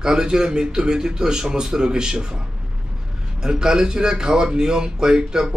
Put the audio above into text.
কালোজিরা মৃত্যু ব্যতীত সমস্ত রোগের শেফা। আর কালোজিরা খাওয়ার নিয়ম কয়েকটা।